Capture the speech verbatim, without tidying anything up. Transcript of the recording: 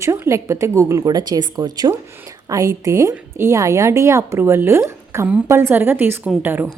లేకపోతే గూగుల్ కూడా చేసుకోవచ్చు. అయితే ఈ ఐఆర్డిఏ అప్రూవల్ కంపల్సరిగా తీసుకుంటారు.